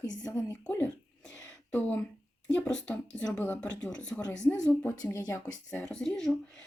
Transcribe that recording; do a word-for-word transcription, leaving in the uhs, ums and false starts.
Якийсь зелений колір, то я просто зробила бордюр згори знизу, потім я якось це розріжу.